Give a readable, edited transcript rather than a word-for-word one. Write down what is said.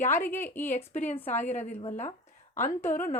ಯಾರಿಗೆ ಈ ಎಕ್ಸ್ಪೀರಿಯನ್ಸ್ ಆಗಿರೋದಿಲ್ವಲ್ಲ ಅಂಥವ್ರು.